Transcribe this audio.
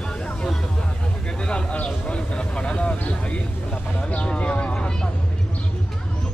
Aquest és el rotllo, que les parades ahir, la parada.